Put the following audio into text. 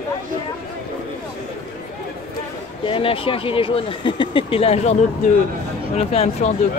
Il y a même un chien gilet jaune. Il a un genre de on a fait un genre de